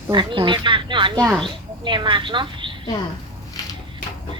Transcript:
ตัว อันนี้แม่มากเนาะอันนี้ จ้า แม่มากเนาะ จ้า